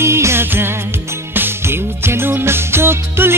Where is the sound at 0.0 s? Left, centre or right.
Right.